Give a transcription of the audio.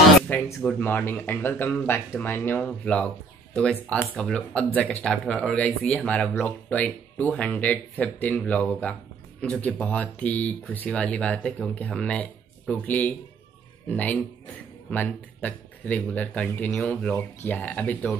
Friends, good morning and welcome back to my new vlog. तो guys आज का vlog अब जाकर स्टार्ट हुआ और गाइस ये हमारा व्लॉग 215 व्लॉग होगा, जो कि बहुत ही खुशी वाली बात है क्योंकि हमने totally 9th month तक regular continue vlog किया है। अभी तो।